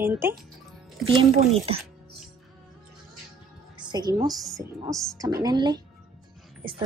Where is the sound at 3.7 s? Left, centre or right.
Centre.